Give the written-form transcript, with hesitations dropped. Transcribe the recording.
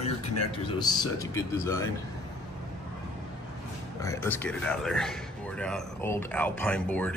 Your connectors, it was such a good design. All right, let's get it out of there. Board out, old Alpine board.